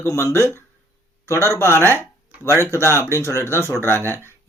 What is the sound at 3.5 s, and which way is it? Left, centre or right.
Speech, left.